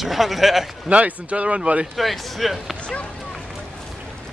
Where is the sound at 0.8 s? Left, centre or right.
Right.